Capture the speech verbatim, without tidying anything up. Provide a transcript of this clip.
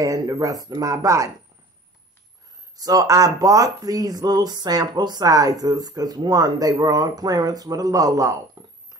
And the rest of my body. So I bought these little sample sizes because one, they were on clearance with a Lolo.